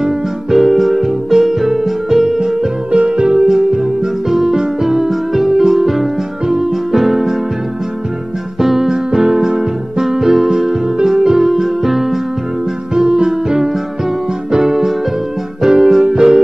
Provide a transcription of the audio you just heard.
(no speech)